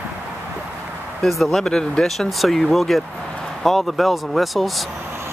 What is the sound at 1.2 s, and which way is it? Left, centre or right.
Speech, centre.